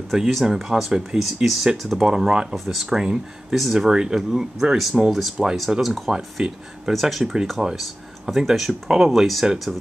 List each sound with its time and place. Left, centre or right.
0.1 s speech: centre
2.0 s speech: centre
2.5 s speech: centre
3.0 s speech: centre
3.5 s speech: centre
6.1 s speech: centre
6.9 s speech: centre